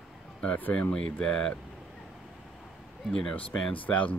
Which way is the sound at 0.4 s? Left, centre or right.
Centre.